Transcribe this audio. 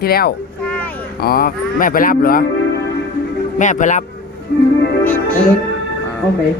ที่แล้ว ใช่ อ๋อ แม่ไปรับเหรอ แม่ไปรับ ห้องไหน